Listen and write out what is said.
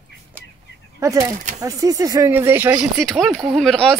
Warte, was siehst du für ein Gesicht, weil ich einen Zitronenkuchen mit raus.